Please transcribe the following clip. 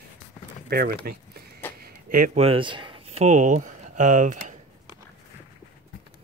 Bear with me. It was full of